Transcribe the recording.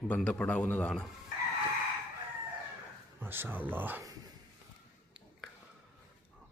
ബന്ധപ്പെടാവുന്നതാണ്. മാഷാ അല്ലാഹ്.